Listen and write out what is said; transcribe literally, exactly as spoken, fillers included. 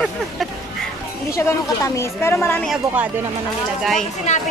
Hindi siya ganun katamis, pero maraming avocado naman ang nilagay. Sinabi.